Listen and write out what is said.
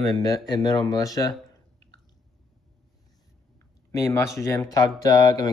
And Metal Militia. Me, Monster Jam Top Dog. I'm